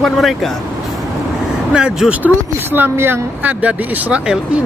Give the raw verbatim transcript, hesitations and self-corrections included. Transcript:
Mereka. Nah, justru Islam yang ada di Israel ini.